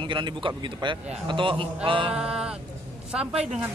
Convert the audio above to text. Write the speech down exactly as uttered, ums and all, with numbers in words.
Kemungkinan dibuka begitu, Pak ya? Ya. Atau uh, Uh, sampai dengan